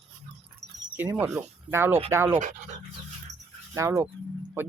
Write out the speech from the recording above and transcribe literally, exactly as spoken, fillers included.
กินให้หมดลูก ดาวหลบ ดาวหลบ ดาวหลบ